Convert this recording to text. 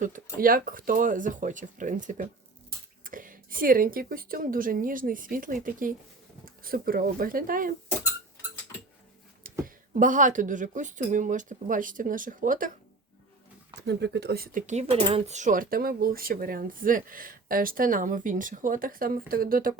Тут як хто захоче, в принципі. Сіренький костюм, дуже ніжний, світлий такий, суперово виглядає. Багато дуже костюмів можете побачити в наших лотах. Наприклад, ось такий варіант з шортами, був ще варіант з штанами в інших лотах, саме до такого.